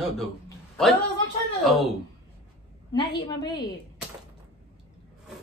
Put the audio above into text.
Up though. What? Cause I'm trying to. Oh. Not hit my bed.